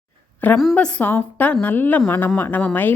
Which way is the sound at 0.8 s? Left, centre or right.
Centre.